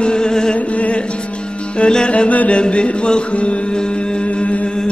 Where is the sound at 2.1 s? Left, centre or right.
Left.